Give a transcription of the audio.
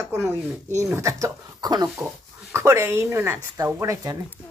この犬だと、この子。これ犬なんつったら怒られちゃうね。